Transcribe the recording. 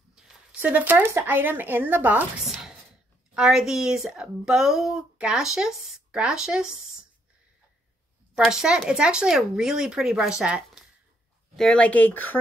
So the first item in the box are these Bogacious brush set. It's actually a really pretty brush set. They're like a